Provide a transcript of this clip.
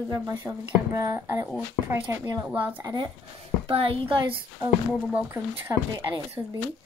Grab my filming camera, and it will probably take me a little while to edit. But you guys are more than welcome to come do edits with me.